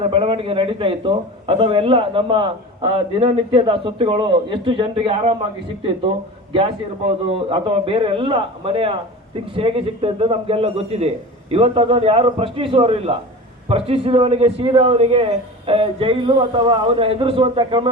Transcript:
ಬೆಳವಣಿಗೆ ನಡೀತಾ ಇತ್ತು. ಅಥವಾ ಎಲ್ಲ ನಮ್ಮ ದಿನನಿತ್ಯದ ಸ್ವತ್ತುಗಳು ಎಷ್ಟು ಜನರಿಗೆ ಆರಾಮಾಗಿ ಸಿಗ್ತಿತ್ತು. ಗ್ಯಾಸ್ ಇರ್ಬೋದು ಅಥವಾ ಬೇರೆ ಎಲ್ಲ ಮನೆಯ ಥಿಂಗ್ಸ್ ಹೇಗೆ ಸಿಗ್ತಾ ಇತ್ತು ನಮಗೆಲ್ಲ ಗೊತ್ತಿದೆ. ಇವತ್ತು ಅದನ್ನು ಯಾರು ಪ್ರಶ್ನಿಸುವವರಿಲ್ಲ. ಪ್ರಶ್ನಿಸಿದವನಿಗೆ ಸೀದಾ ಅವನಿಗೆ ಜೈಲು ಅಥವಾ ಅವನ ಎದುರಿಸುವಂತ ಕ್ರಮ.